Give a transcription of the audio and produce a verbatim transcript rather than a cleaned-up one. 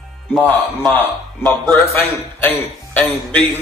My, my, my breath ain't, ain't, ain't beating.